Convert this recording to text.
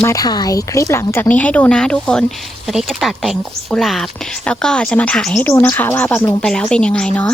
มาถ่ายคลิปหลังจากนี้ให้ดูนะทุกคนเดี๋ยวเล็กจะตัดแต่งกุหลาบ แล้วก็จะมาถ่ายให้ดูนะคะ ว่าบำรุงไปแล้วเป็นยังไงเนาะ